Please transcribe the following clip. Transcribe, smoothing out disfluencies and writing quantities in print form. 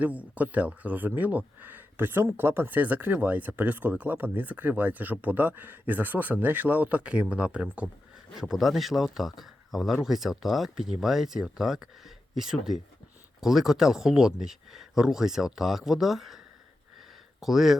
В котел. Зрозуміло? При цьому клапан цей закривається, пелюстковий клапан, він закривається, щоб вода із насоса не йшла отаким напрямком. Щоб вода не йшла отак. А вона рухається отак, піднімається і отак, і сюди. Коли котел холодний, рухається отак вода. Коли